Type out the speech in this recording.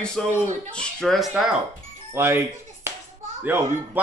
So stressed out? Like, yo, we